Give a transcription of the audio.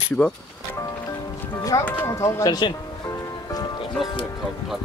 Über. Ja, und hau rein. Stell dich hin. Noch ein paar.